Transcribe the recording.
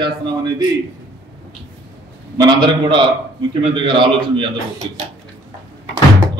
చేస్తున్నాం అనేది మనందరం కూడా ముఖ్యమంత్రి గారి ఆలోచన మీ అందరికీ తెలుసు.